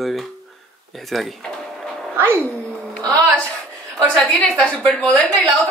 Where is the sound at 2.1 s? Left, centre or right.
Right.